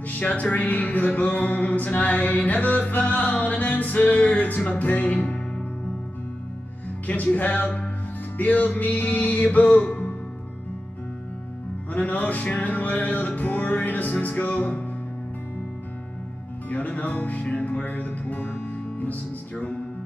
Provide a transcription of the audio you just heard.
Shattering the bones, and I never found an answer to my pain. Can't you help build me a boat on an ocean where the poor innocents go? On an ocean where the poor innocents drown.